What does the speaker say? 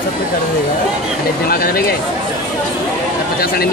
अरे दिमाग खराब है क्या? 50।